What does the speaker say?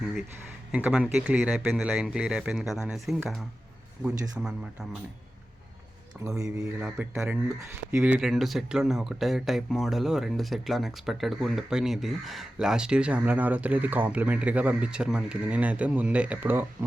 ఇంకా మనకి క్లియర్ అయిపోయింది, లైన్ క్లియర్ అయిపోయింది కదా అనేసి ఇంకా గుంజేసామన్నమాట అమ్మని. ఇవి ఇలా పెట్టారు. ఇవి రెండు సెట్లు ఉన్నాయి, ఒకటే టైప్ మోడల్ రెండు సెట్లు అన్ఎక్స్పెక్టెడ్గా ఉండిపోయినాయి. ఇది లాస్ట్ ఇయర్ శ్యామల నవరాత్రి ఇది కాంప్లిమెంటరీగా పంపించారు మనకి. ఇది నేనైతే ముందే ఎప్పుడో.